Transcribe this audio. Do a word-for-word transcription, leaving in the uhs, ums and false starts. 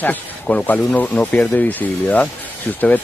Con lo cual uno no pierde visibilidad. Si usted ve